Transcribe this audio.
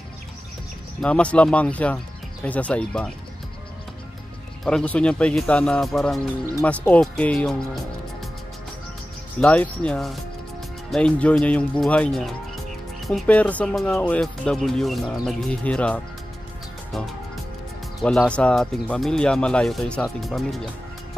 Na mas lamang siya kaysa sa iba. Parang gusto niya pakita na parang mas okay yung life niya, na-enjoy niya yung buhay niya compare sa mga OFW na naghihirap, no? Wala sa ating pamilya, malayo tayo sa ating pamilya.